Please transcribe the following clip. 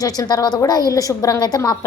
వచ్చిన తర్వాత కూడా ఇల్లు శుభ్రంగా అయితే మాప్.